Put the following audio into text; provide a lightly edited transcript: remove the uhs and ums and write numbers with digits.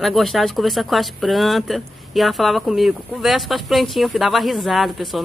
Ela gostava de conversar com as plantas e ela falava comigo, conversa com as plantinhas, eu dava risada, pessoal.